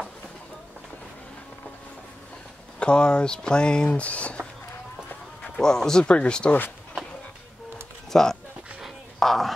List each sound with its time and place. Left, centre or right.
2.8 s speech: centre
5.6 s speech: centre
8.1 s a sound: centre
9.2 s speech: centre